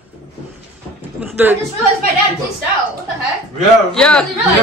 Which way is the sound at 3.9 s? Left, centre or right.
Centre.